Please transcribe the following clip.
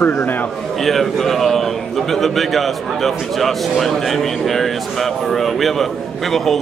Recruiter now. Yeah, the big guys were definitely Josh Sweat, Damian Harris, Matt Burrell. We have a whole